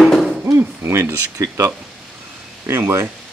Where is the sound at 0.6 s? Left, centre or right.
Right.